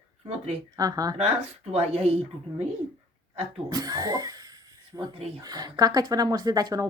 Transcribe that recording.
Смотри, раз, два, я її тут мию, а то вона хоп, смотри, яка вона. Какать вона може дати, вона.